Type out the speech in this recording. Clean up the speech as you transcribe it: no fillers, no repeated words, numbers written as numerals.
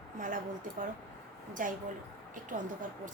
মালা বলতে পারো, যাই বলো, একটু অন্ধকার পড়ছে।